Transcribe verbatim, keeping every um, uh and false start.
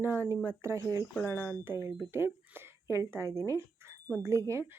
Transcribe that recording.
ನಿಮ್ಮ ಹತ್ರ ಹೇಳ್ಕೊಳ್ಳೋಣ ಅಂತ ಹೇಳ್ಬಿಟ್ಟು ಹೇಳ್ತಾ ಇದ್ದೀನಿ. ಮೊದಲಿಗೆ.